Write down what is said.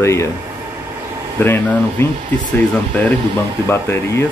Aí, ó. Drenando 26 amperes do banco de bateria.